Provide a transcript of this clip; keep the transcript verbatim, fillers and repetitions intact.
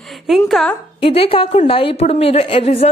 ఇంకా ఇదే కాకుండా ఇప్పుడు మీరు రిజర్వ్.